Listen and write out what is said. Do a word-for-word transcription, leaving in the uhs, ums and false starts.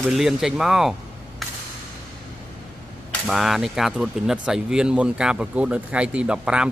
វាលៀនចេញមក។ បាទ នេះការត្រួតពិនិត្យសង្វៀនមុនការប្រកួតនៅថ្ងៃទីដប់ប្រាំ។